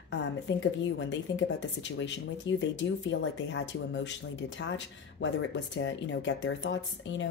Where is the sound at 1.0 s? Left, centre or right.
Left.